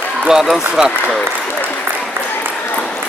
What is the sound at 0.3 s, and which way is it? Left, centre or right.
Speech, centre.